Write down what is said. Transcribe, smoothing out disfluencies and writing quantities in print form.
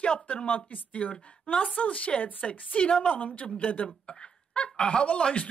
Yaptırmak istiyor. Nasıl şey etsek Sinem Hanımcığım dedim. Aha vallahi.